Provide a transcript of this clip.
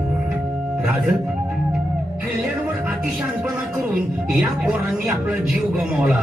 राजन, किल्ल्यांवर अतिशानपणा करून या पोरांनी आपला जीव गमावला.